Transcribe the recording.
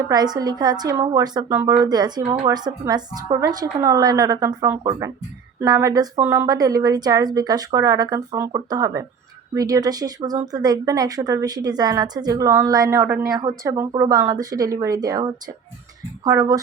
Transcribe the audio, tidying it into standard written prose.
প্রাইসও লেখা আছে, ইমো হোয়াটসঅ্যাপ নম্বরও দেওয়া আছে। ইমো হোয়াটসঅ্যাপে মেসেজ করবেন, সেখানে online order confirm করবেন। নাম, address, phone number, delivery charge bKash করে অর্ডার কনফার্ম করতে হবে। ভিডিওটা শেষ পর্যন্ত দেখবেন। 100টার বেশি ডিজাইন আছে যেগুলো অনলাইনে অর্ডার নেওয়া হচ্ছে এবং পুরো বাংলাদেশে ডেলিভারি দেওয়া হচ্ছে। ঘরে বসে।